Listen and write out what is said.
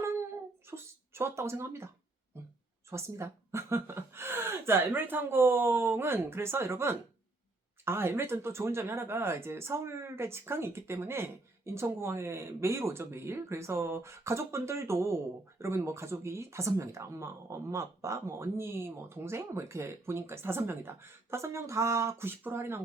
좋았다고 생각합니다. 좋았습니다. 자, 에미레이트 항공은 그래서 여러분, 에미레이트는 또 좋은 점이 하나가 이제 서울에 직항이 있기 때문에 인천공항에 매일 오죠, 매일. 그래서 가족분들도 여러분 뭐 가족이 5명이다. 엄마, 아빠, 뭐 언니, 뭐 동생, 뭐 이렇게 본인까지 5명이다. 5명 다 90% 할인한.